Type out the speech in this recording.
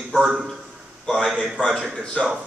Burdened by a project itself.